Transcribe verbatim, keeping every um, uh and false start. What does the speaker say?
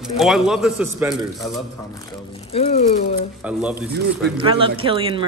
Oh, I love the suspenders. I love Thomas Shelby. Ooh. I love these suspenders. I love Cillian Murphy.